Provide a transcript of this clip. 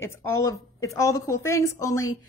It's all the cool things, only